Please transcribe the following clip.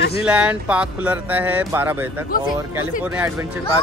Disneyland park खुला रहता है 12 बजे तक और California adventure park.